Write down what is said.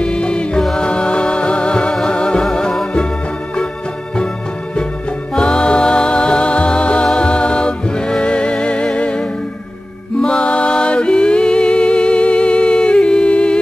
Ave Maria.